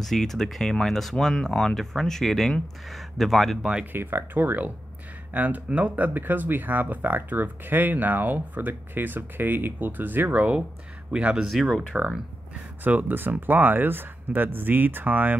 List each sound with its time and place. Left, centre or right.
0.0 s speech: centre
3.8 s speech: right
6.0 s speech: right
11.1 s speech: right
11.4 s speech: centre
11.9 s speech: right
12.8 s speech: right